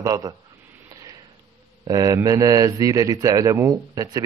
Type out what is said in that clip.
منازل لتعلموا. ننتبه.